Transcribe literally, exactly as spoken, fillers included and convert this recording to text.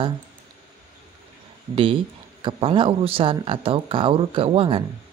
D. Kepala Urusan atau Kaur Keuangan.